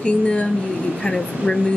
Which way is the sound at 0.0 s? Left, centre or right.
Left.